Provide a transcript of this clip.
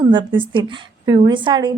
सुंदर दिसतील. पिवळी साडी.